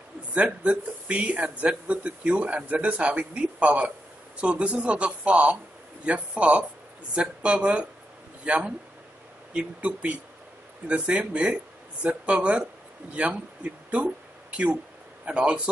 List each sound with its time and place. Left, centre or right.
0.3 s speech: right
9.8 s speech: right
15.2 s speech: centre